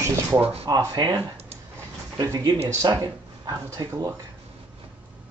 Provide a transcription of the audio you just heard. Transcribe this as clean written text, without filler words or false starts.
For offhand, but if you give me a second, I will take a look.